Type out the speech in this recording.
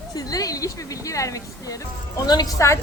Sizlere ilginç bir bilgi vermek istiyorum. 10-12 saat.